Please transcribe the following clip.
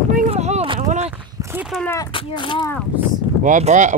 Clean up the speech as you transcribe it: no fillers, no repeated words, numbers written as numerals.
Bring them home. I want to keep them at your house. Well,